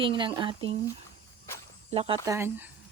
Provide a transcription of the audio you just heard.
Ng ating lakatan.